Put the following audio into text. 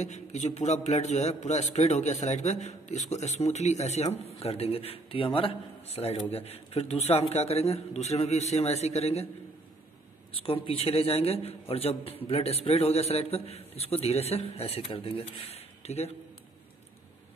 कि जो पूरा ब्लड जो है पूरा स्प्रेड हो गया स्लाइड पे, तो इसको स्मूथली ऐसे हम कर देंगे, तो ये हमारा स्लाइड हो गया। फिर दूसरा हम क्या करेंगे, दूसरे में भी सेम ऐसे ही करेंगे, इसको हम पीछे ले जाएंगे और जब ब्लड स्प्रेड हो गया स्लाइड पे तो इसको धीरे से ऐसे कर देंगे, ठीक है।